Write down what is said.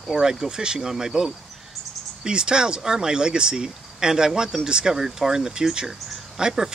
Or I'd go fishing on my boat. These tiles are my legacy, and I want them discovered far in the future. I prefer